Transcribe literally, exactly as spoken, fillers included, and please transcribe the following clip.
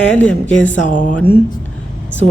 เหลี่ยมเกสร